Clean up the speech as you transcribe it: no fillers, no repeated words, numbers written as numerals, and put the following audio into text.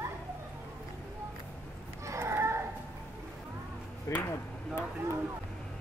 3-0. Да, 3-0.